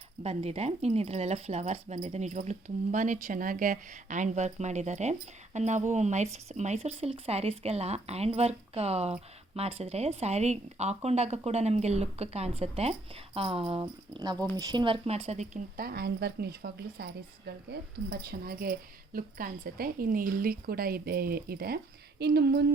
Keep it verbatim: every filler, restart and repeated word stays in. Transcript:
ಬಂದಿದೆ. ಇನ್ನು ಇದರಲ್ಲೆಲ್ಲ ಫ್ಲವರ್ಸ್ ಬಂದಿದೆ. ನಿಜವಾಗ್ಲೂ ತುಂಬಾ ಚೆನ್ನಾಗೆ ಹ್ಯಾಂಡ್ ವರ್ಕ್ ಮಾಡಿದ್ದಾರೆ. ನಾವು Mysuru Mysuru silk ಸ್ಯಾರೀಸ್ಗೆಲ್ಲ hand work ಮಾಡಿಸಿದ್ರೆ ಸ್ಯಾರಿ ಹಾಕ್ಕೊಂಡಾಗ ಕೂಡ ನಮಗೆ ಲುಕ್ ಕಾಣಿಸುತ್ತೆ. ನಾವು ಮಿಷಿನ್ ವರ್ಕ್ ಮಾಡಿಸೋದಕ್ಕಿಂತ ಹ್ಯಾಂಡ್ ವರ್ಕ್ ನಿಜವಾಗ್ಲೂ ಸ್ಯಾರೀಸ್ಗಳಿಗೆ ತುಂಬ ಚೆನ್ನಾಗೆ ಲುಕ್ ಕಾಣಿಸುತ್ತೆ. ಇನ್ನು ಇಲ್ಲಿ ಕೂಡ ಇದೆ ಇದೆ. ಇನ್ನು ಮುಂದೆ.